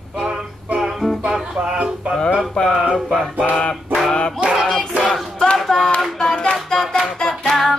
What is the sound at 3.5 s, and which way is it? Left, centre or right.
Music, left.